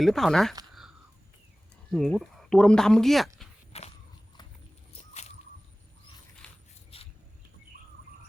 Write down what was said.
หรือเปล่านะ โหตัวดำๆเมื่อกี้อะ